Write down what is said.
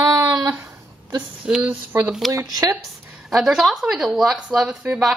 This is for the blue chips. There's also a deluxe Luvvitt food box.